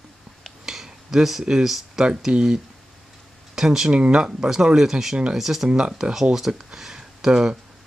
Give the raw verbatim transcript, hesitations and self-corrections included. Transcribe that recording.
This is like the tensioning nut, but it's not really a tensioning nut, it's just a nut that holds the, the